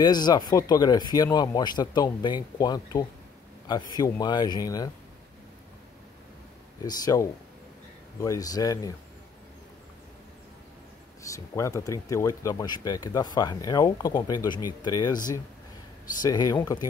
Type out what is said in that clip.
Vezes a fotografia não mostra tão bem quanto a filmagem, né? Esse é o 2N 5038 da Manspec da Farnell, que eu comprei em 2013. Serrei um que eu tenho